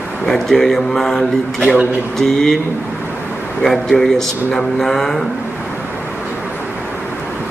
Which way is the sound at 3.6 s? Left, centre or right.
Centre.